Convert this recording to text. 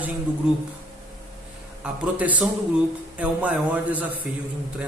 Do grupo. A proteção do grupo é o maior desafio de um treinador.